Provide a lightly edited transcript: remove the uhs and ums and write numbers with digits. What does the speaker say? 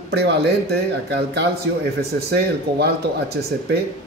Prevalente, acá el calcio, FCC, el cobalto, HCP.